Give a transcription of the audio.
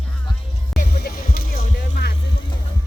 เด็กมันจะกินข้าวเหนียวเดินมาหาซื้อข้าวเหนียว